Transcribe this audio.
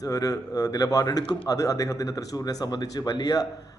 ഒരു നിലപാടെടുക്കും. അത് അദ്ദേഹത്തിന് തൃശ്ശൂരിനെ സംബന്ധിച്ച് വലിയ